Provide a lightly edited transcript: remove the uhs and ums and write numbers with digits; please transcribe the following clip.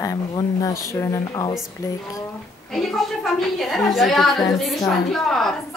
Einem wunderschönen Ausblick. Hier kommt eine Familie, ne? Riesige Fenster.